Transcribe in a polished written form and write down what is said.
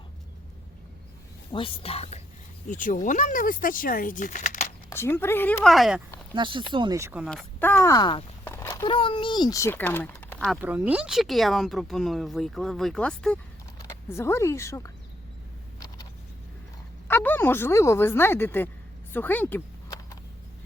Ось так. І чого нам не вистачає, дітки? Чим пригріває наше сонечко нас? Так, промінчиками. А промінчики я вам пропоную викласти з горішок. Або, можливо, ви знайдете сухенькі.